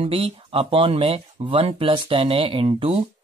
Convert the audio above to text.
B upon में 1 plus tan A into।